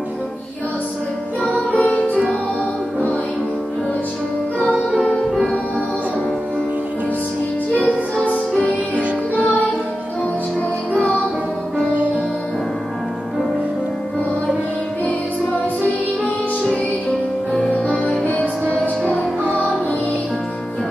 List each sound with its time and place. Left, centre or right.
1.8 s music: left
8.6 s music: right
17.8 s music: left